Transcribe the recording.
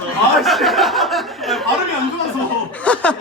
아씨. 발음이 안 좋아서.